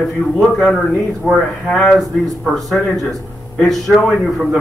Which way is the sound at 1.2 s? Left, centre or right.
Centre.